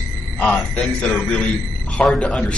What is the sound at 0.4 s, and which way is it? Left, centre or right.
Speech, centre.